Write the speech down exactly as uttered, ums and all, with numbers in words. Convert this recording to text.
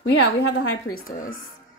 We yeah, we have the High Priestess.